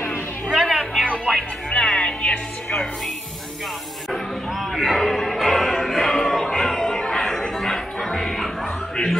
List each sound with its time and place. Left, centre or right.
0.5 s a sound: centre
1.3 s music: centre
4.1 s music: centre